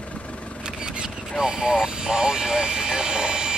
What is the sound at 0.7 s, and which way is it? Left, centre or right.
Single-lens reflex camera, centre.